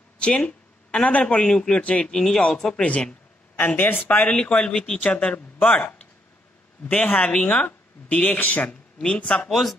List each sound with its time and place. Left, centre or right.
0.2 s speech: left
2.0 s speech: centre
2.7 s speech: left
3.5 s speech: left
4.3 s speech: left
7.2 s speech: left
9.0 s speech: centre
9.5 s speech: centre